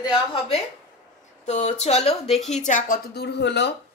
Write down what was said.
দেওয়া হবে। তো চলো দেখি চা কত দূর হলো।